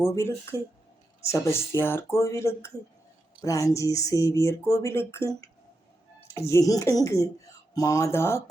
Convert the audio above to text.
கோவிலுக்கு, செபஸ்தியார் கோவிலுக்கு, Francis Xavier கோவிலுக்கு, எங்கெங்கு மாதா.